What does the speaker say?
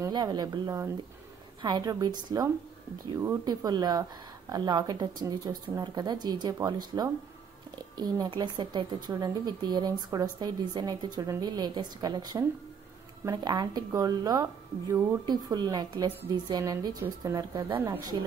అవైలబుల్లో ఉంది. Hydro బీడ్స్లో beautiful locket వచ్చింది, చూస్తున్నారు కదా. జీజే పాలిష్లో ఈ నెక్లెస్ సెట్ అయితే చూడండి, with ear rings కూడా వస్తాయి. డిజైన్ అయితే చూడండి, లేటెస్ట్ కలెక్షన్. మనకి యాంటిక్ గోల్డ్లో beautiful necklace design అండి, చూస్తున్నారు కదా. నక్షీలో.